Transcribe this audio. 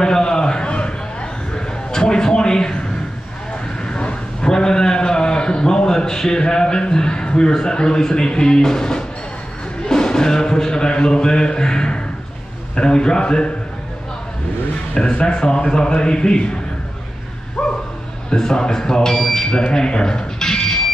In 2020, right when that Rona shit happened, we were set to release an EP. Ended up pushing it back a little bit, and then we dropped it. And this next song is off that EP. This song is called The Hangar.